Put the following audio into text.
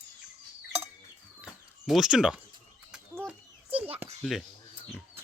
Boost ഉണ്ടോ? ഇല്ലേ?